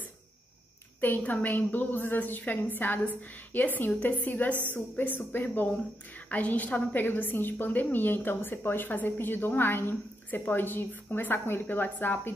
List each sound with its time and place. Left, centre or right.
1.0 s speech: left